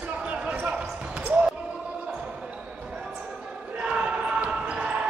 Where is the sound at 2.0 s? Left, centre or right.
Right.